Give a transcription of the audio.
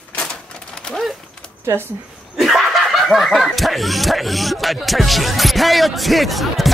What? Justin. Pay attention. Pay attention.